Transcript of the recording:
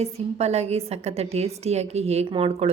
ಸಿಂಪಲಾಗಿ ಸಖತ್ ಟೇಸ್ಟಿಯಾಗಿ ಹೇಗೆ ಮಾಡ್ಕೊಳ್ಳೋದು.